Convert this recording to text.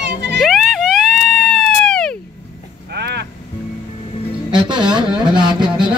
Eto oh, malapit na lang.